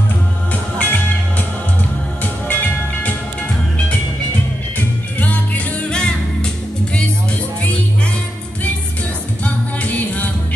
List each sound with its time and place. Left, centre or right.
0.7 s music: left
2.4 s music: left
4.7 s music: left
5.9 s music: centre
9.4 s music: left